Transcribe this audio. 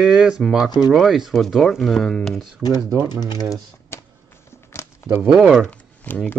Is Marco Reus for Dortmund. Who has Dortmund in this? Davor. There you go.